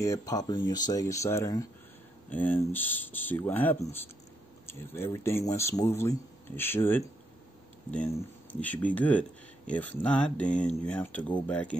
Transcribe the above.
Yeah, pop in your Sega Saturn and see what happens. If everything went smoothly, it should, then you should be good. If not, then you have to go back.